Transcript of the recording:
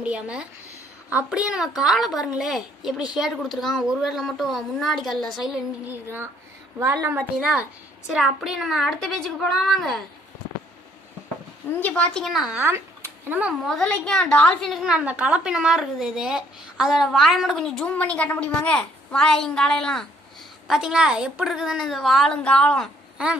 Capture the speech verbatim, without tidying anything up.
முடியாமல். அப்படியே நம்ம காலை பாருங்களேன், எப்படி ஷேடு கொடுத்துருக்கான். ஒரு வேரில் மட்டும் முன்னாடி காலில் சைடில் நின்றுட்டு இருக்கான். வாழலாம் பார்த்தீங்களா? சரி, அப்படியே நம்ம அடுத்த பேஜுக்கு போகலாம் வாங்க. இங்கே பார்த்தீங்கன்னா என்னமோ முதலைக்கும் டால்ஃபினுக்கும் அந்த கலப்பின மாதிரி இருக்குது இது. அதோட வாயை மட்டும் கொஞ்சம் ஜூம் பண்ணி காட்ட முடியுமாங்க? வாயையும் காலையெல்லாம் பார்த்தீங்களா எப்படி இருக்குதுன்னு இந்த வாழும் காலம். ஆ.